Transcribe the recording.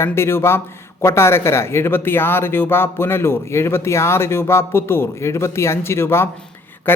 2 രൂപ, കൊട്ടാരക്കര 76 രൂപ, പുനലൂർ 76 രൂപ, പുത്തൂർ 75 രൂപ.